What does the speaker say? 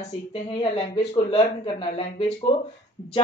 सीखते हैं या लैंग्वेज को लर्न करना, लैंग्वेज को।